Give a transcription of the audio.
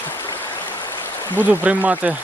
Буду приймати.